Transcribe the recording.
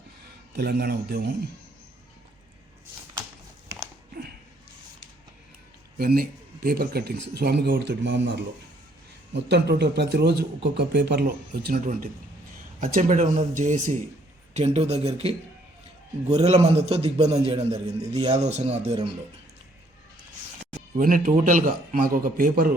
తెలంగాణ ఉద్యమం. ఇవన్నీ paper cuttings స్వామి గౌడ్తో మామనార్లో. మొత్తం టోటల్ ప్రతిరోజు ఒక్కొక్క పేపర్లో వచ్చినటువంటిది. అచ్చంపేట ఉన్న జేఏసీ టెంట్ దగ్గరికి గొర్రెల మందతో దిగ్బంధం చేయడం జరిగింది. ఇది యాదవ సంఘం ఆధ్వర్యంలో. ఇవన్నీ టోటల్గా మాకు ఒక పేపరు.